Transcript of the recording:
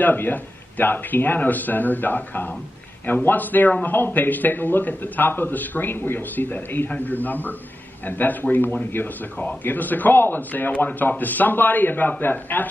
www.pianocenter.com. And once there on the homepage, take a look at the top of the screen where you'll see that 800 number, and that's where you want to give us a call. Give us a call and say, I want to talk to somebody about that